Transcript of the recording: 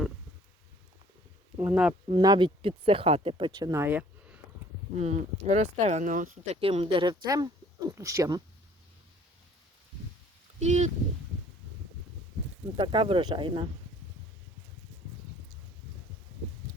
Вона навіть підсихати починає. Росте вона ось таким деревцем, ну, кущем. І така врожайна.